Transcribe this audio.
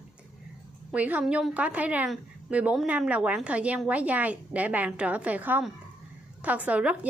Nguyễn Hồng Nhung có thấy rằng 14 năm là quãng thời gian quá dài để bạn trở về không? Thật sự rất.